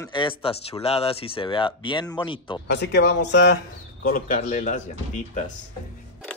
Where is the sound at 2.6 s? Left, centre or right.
Left.